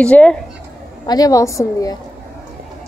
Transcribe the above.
İyice Alev alsın diye.